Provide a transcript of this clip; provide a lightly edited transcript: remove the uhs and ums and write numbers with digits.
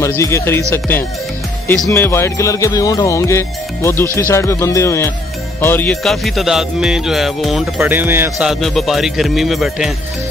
मर्ज़ी के ख़रीद सकते हैं। इसमें वाइट कलर के भी ऊँट होंगे, वो दूसरी साइड पे बंधे हुए हैं और ये काफ़ी तादाद में जो है वो ऊँट पड़े हुए हैं। साथ में व्यापारी गर्मी में बैठे हैं।